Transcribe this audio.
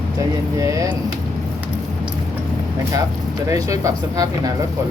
ใจเย็นๆนะครับ จะได้ช่วยปรับสภาพผิวหนังลดผล